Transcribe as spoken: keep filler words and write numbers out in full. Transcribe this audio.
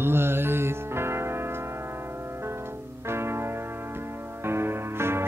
Light.